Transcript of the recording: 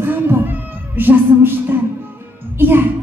Ба жасымыштан? Иә.